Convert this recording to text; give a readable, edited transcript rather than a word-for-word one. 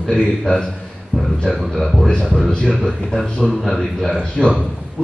Concretas para luchar contra la pobreza, pero lo cierto es que tan solo una declaración.